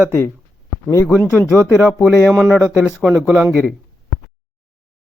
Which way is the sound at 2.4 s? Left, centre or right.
Centre.